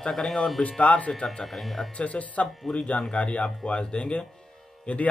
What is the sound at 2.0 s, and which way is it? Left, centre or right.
Speech, left.